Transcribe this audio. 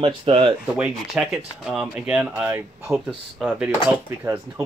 Much the way you check it. Again, I hope this video helped because